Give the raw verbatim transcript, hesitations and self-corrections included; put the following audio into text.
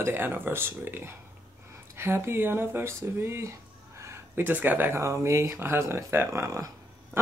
The anniversary. Happy anniversary. We just got back home, me, my husband, and Fat Mama.